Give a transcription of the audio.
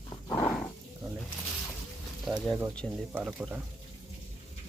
చూడండి, తాజాగా వచ్చింది పాలకూర.